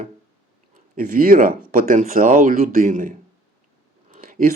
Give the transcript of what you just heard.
Віра в потенціал людини.